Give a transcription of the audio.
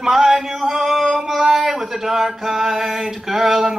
My new home lay with a dark-eyed girl and